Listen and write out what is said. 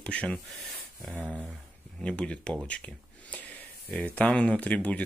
Выпущен, не будет полочки. И там внутри будет.